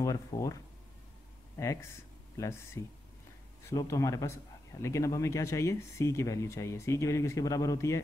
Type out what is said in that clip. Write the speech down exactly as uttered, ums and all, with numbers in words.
Over four x plus c। Slope तो हमारे पास आ गया, लेकिन अब हमें क्या चाहिए? सी की वैल्यू चाहिए। सी की वैल्यू किसके बराबर होती है?